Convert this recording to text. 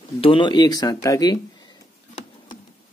दोनों एक साथ, ताकि।